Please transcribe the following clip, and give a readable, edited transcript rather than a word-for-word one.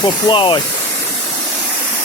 Поплавать.